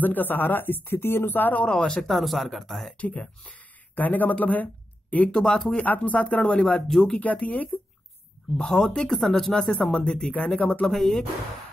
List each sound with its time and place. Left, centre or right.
0.0 s speech: left
1.6 s speech: centre
2.0 s speech: centre
3.0 s speech: left
5.3 s speech: centre
5.8 s speech: left
6.4 s speech: left
6.9 s speech: centre
7.2 s speech: left
8.6 s speech: centre; by 10.7 s left
10.9 s speech: centre